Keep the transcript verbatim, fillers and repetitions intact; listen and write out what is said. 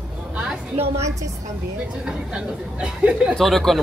Ah, sí. No manches también. Todo con.